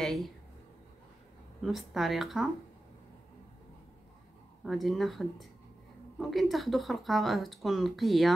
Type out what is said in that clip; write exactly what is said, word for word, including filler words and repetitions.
نفس الطريقة غادي ناخذ، ممكن تاخذوا خرقه تكون نقية.